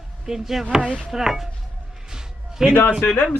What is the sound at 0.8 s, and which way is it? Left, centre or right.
Speech, right.